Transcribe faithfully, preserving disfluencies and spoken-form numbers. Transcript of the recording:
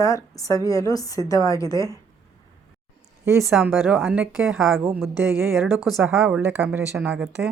ಸವಿಯಲು ಸಿದ್ಧವಾಗಿದೆ. ಈ ಸಾಂಬಾರು ಅನ್ನಕ್ಕೆ ಹಾಗೂ ಮುದ್ದೆಗೆ ಎರಡಕ್ಕೂ ಸಹ ಒಳ್ಳೆ ಕಾಂಬಿನೇಷನ್ ಆಗುತ್ತೆ.